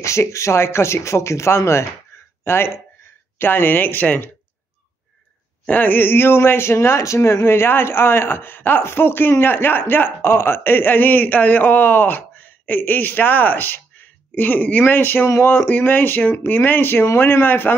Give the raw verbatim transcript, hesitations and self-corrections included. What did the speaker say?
Sick, psychotic fucking family, right? Down in Nixon. Uh, you, you mentioned that to me, my dad. I, that fucking, that, that, that, oh, and he, and, oh, he starts. You mentioned one, you mentioned, you mentioned one of my family.